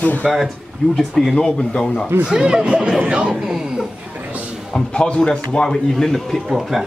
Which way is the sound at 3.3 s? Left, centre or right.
Centre.